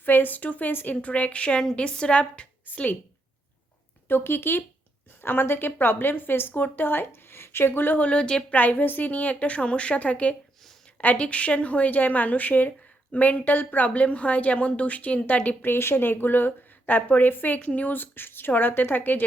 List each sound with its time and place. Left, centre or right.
0.0 s speech: left
0.7 s speech: left
1.0 s a woman's voice: left
4.1 s speech: left
8.0 s a woman's voice: left
8.5 s a woman's voice: left
15.6 s speech: left